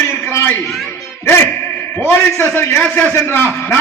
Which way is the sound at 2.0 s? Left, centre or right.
Left.